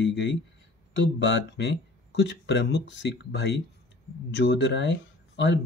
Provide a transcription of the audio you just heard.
गई तो बाद में कुछ प्रमुख सिख भाई जोधराय और